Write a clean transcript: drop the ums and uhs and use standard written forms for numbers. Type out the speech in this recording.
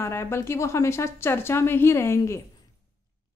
रहा है, बल्कि वो हमेशा चर्चा में ही रहेंगे।